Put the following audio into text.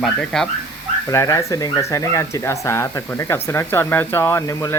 บัตรด้วยครับ รายได้ส่วนหนึ่งเราใช้ในงานจิตอาสาแต่คนให้กับสุนัขจรแมวจรในมูล